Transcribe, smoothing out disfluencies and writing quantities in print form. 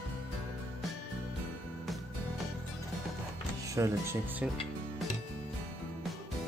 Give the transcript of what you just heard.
Şöyle çeksin.